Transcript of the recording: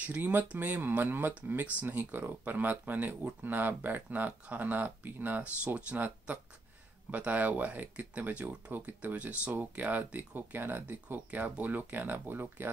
श्रीमत में मनमत मिक्स नहीं करो। परमात्मा ने उठना, बैठना, खाना, पीना, सोचना तक बताया हुआ है। कितने बजे उठो, कितने बजे सो, क्या देखो, क्या ना देखो, क्या बोलो, क्या ना बोलो, क्या।